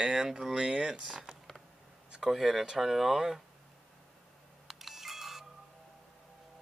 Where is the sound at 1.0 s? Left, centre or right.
Centre.